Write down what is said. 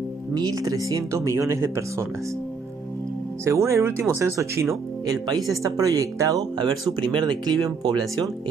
1.300 millones de personas. Según el último censo chino, el país está proyectado a ver su primer declive en población.